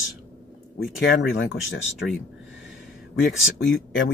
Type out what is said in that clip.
We can relinquish this dream. We